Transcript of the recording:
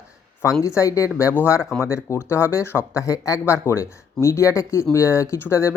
ফাঙ্গিসাইডের ব্যবহার আমাদের করতে হবে সপ্তাহে একবার করে। মিডিয়াতে কিছুটা দেবেন।